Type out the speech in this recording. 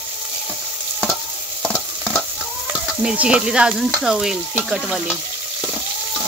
मिरची घेतली तर अजून चव येईल तिखटवाली.